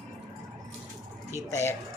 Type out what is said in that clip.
ที่แตก